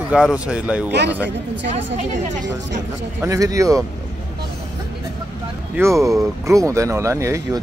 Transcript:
गाह्रो छ यसलाई उ गर्नलाई। अनि फेरि यो ग्रो हुँदैन होला नि है यो।